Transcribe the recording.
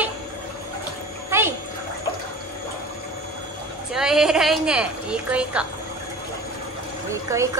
はい。じゃあ偉いね。いい子いい子。いい子いい子。